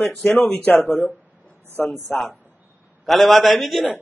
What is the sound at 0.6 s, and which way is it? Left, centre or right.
Speech, left.